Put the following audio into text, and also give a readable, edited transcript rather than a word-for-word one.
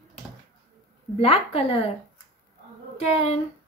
Black color 10.